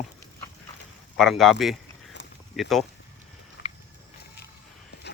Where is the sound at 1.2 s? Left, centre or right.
Centre.